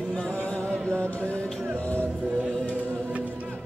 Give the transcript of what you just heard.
Latek, latek.